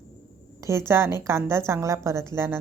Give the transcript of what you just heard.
ठेचा आणि कांदा चांगला परतल्यानंतर.